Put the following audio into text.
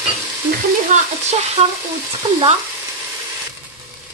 نخليها تشحر وتقلى.